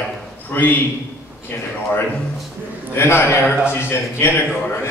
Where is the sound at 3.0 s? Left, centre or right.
Left.